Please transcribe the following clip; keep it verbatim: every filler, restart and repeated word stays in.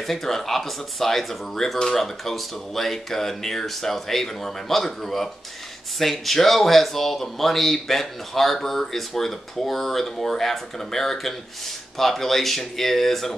I think they're on opposite sides of a river on the coast of the lake uh, near South Haven, where my mother grew up. Saint Joe has all the money. Benton Harbor is where the poorer and the more African American population is, and